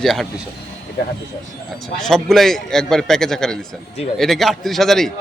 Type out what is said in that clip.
যে হাড্ডি সব। এটা হাড্ডি সার। আচ্ছা, সবগুলাই একবার প্যাকেজ আকারে দিচ্ছেন? জি ভাই। এটা কি 38,000ই?